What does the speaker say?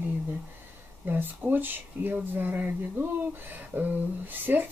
На скотч я вот заранее. Ну, сердце.